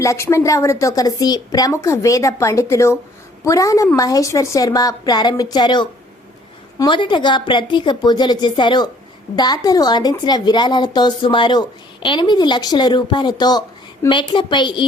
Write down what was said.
లక్ష్మణరావులతో కలిసి ప్రముఖ వేద పండితులు పురాణం మహేశ్వర్ శర్మ ప్రారంభించారు. మొదటగా ప్రత్యేక పూజలు చేశారు. దాతలు అందించిన విరాళాలతో సుమారు 8 లక్షల రూపాయలతో మెట్లపై ఈ